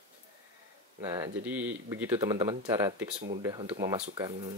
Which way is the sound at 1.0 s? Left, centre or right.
Centre.